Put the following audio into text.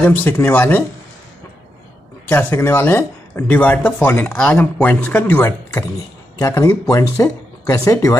हम सीखने वाले हैं, क्या सीखने वाले हैं? Divide the following. आज हम पॉइंट्स का डिवाइड करेंगे। क्या करेंगे? पॉइंट से कैसे डिवाइड।